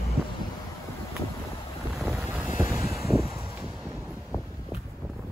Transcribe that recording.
(no speech)